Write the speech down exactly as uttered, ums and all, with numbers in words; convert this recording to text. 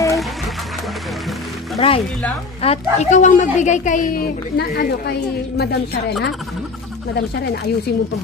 Bray, at ikaw ang magbigay kay na ano kay Madam Sharon, ha? Madam Sharon, ayusin mo pag.